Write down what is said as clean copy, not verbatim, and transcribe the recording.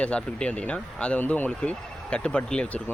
சாப்பிட்டுக்கிட்டே வந்தீங்கன்னா அதை வந்து உங்களுக்கு கட்டுப்பாட்டிலே வச்சுருக்கும்.